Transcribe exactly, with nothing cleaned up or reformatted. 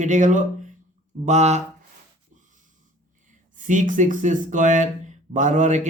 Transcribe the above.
কেটে গেল বা six x square বারো আর একে।